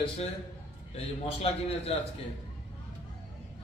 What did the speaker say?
এসে এই মশলা কিনেছে আজকে।